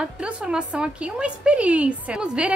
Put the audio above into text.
transformação aqui, uma experiência. Vamos ver.